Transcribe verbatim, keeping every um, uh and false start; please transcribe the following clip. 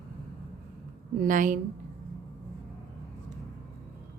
Nine.